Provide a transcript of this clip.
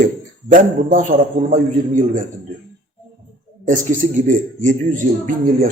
Ben bundan sonra kuluma 120 yıl verdim diyor. Eskisi gibi 700 yıl, 1000 yıl.